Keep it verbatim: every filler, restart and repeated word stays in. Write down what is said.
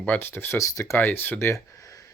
Бачите, все стикає сюди.